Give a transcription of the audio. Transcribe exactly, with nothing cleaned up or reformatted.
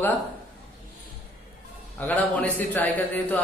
अगर आप honestly try करते हैं तो।